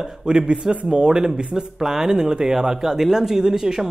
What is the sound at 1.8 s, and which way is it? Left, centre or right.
Speech, centre.